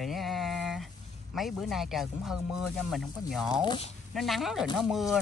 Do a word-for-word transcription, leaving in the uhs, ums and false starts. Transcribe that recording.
Mấy bữa nay trời cũng hơi mưa cho mình không có nhổ, nó nắng rồi nó mưa.